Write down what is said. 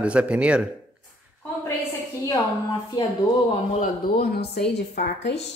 Zé Peneira? Comprei esse aqui, ó, um afiador, um amolador, não sei, de facas.